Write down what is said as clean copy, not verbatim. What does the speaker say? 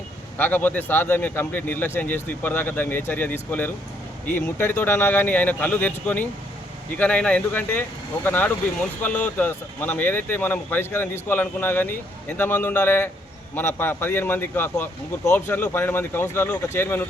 కాకపోతే సార్ దాని మీద కంప్లీట్ నిర్లక్ష్యం చేస్తూ ఇప్పటిదాకా దాన్ని ఏ చర్య తీసుకోలేరు. ఈ ముట్టడితోటన్నా కానీ ఆయన కళ్ళు తెరుచుకొని ఇకనైనా, ఎందుకంటే ఒకనాడు మున్సిపల్లో మనం ఏదైతే మనం పరిష్కారం తీసుకోవాలనుకున్నా కానీ ఎంతమంది ఉండాలి, మన 15 మంది, ముగ్గురు కోఆప్షన్లు, 12 మంది కౌన్సిలర్లు, ఒక చైర్మన్.